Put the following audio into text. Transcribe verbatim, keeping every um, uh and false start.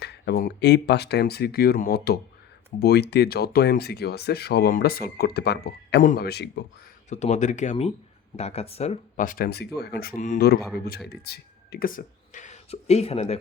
এবং এই পাঁচটা এমসিকিউর মতো বইতে যত এমসিকিউ আছে সব আমরা সলভ করতে পারবো, এমনভাবে শিখবো। তো তোমাদেরকে আমি ডাকাত স্যার পাঁচটা এমসিকিউ এখন সুন্দরভাবে বুঝাই দিচ্ছি, ঠিক আছে? তো এইখানে দেখো।